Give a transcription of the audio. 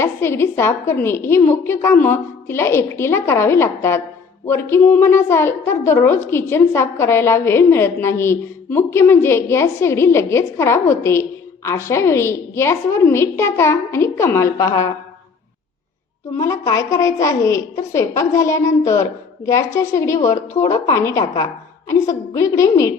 Gas शेगडी साफ करणे ही मुख्य कामं तिला एकटीला करावी लागतात. वर्किंग वुमन असाल तर दररोज किचन साफ करायला वेळ मिळत नाही. मुख्य म्हणजे गॅस शेगडी लगेच खराब होते. अशा वेळी गॅसवर मीठ टाका आणि कमाल पहा. तुम्हाला काय करायचं आहे तर स्वयंपाक झाल्यानंतर गॅसच्या शेगडीवर थोडं पाणी टाका आणि सगळीकडे मीठ.